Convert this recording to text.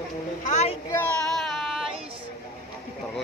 Hai guys.